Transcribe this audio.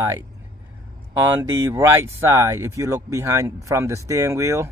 On the right side, if you look behind from the steering wheel,